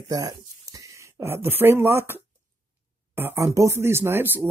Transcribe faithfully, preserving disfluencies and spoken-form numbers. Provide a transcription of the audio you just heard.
That. Uh, the frame lock uh, on both of these knives.